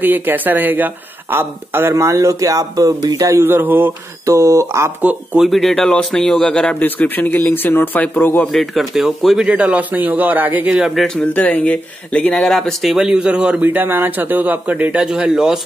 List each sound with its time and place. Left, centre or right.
0.0 s speech: right
2.0 s speech: right
3.2 s speech: right
3.4 s speech: right
4.3 s speech: right
5.4 s speech: centre
6.6 s a man's voice: left
8.5 s speech: centre
9.5 s a man's voice: right
11.1 s speech: left
12.4 s speech: centre
13.3 s a man's voice: right
13.7 s a man's voice: right; by 15.6 s centre